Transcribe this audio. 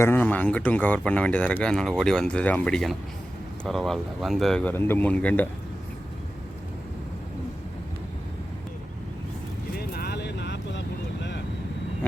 நம்ம அங்கிட்டும் கவர் பண்ண வேண்டியதாக இருக்குது. அதனால் ஓடி வந்து தான் பிடிக்கணும். பரவாயில்ல, வந்த 2-3 கெண்டை. இதே 4:40 போடுவோம்ல.